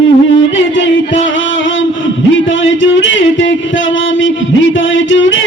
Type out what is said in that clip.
উড়ে যাইতাম, হৃদয় জুড়ে দেখতাম আমি, হৃদয় জুড়ে।